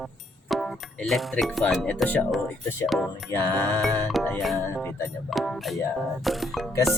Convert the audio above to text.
Electric fan. Ito siya oh, ito siya oh. Yan, ayan, kita niyo ba? Ayan. Kasi